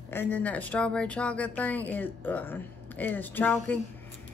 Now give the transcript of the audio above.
And then that strawberry chocolate thing is, it is chalky.